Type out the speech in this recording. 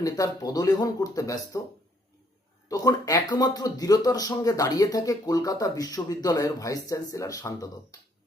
নেতার পদলেহন করতে ব্যস্ত, তখন একমাত্র দৃঢ়তার সঙ্গে দাঁড়িয়ে থাকে কলকাতা বিশ্ববিদ্যালয়ের ভাইস চ্যান্সেলর শান্তা দত্ত।